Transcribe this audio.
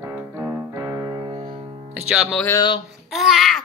Nice job, Mohill. Ah!